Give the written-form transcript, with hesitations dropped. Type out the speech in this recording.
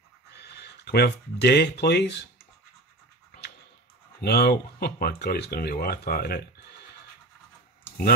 Can we have day, please? No. Oh my god, it's going to be a wipeout, isn't it? No.